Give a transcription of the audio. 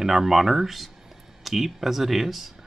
In our monitors, keep as it is.